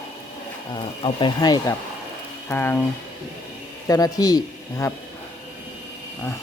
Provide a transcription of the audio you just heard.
เอาไปให้กับ ทาง เจ้าหน้าที่นะครับ